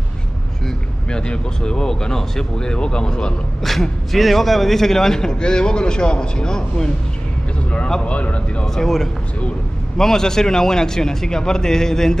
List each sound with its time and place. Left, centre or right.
1.1 s a man's voice: centre
3.6 s a man's voice: centre
8.0 s speech: left
8.7 s a man's voice: centre